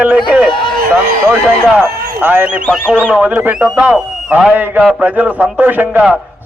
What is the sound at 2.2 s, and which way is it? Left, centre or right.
Speech, right.